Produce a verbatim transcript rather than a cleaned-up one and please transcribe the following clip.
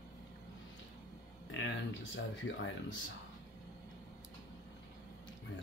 And just add a few items.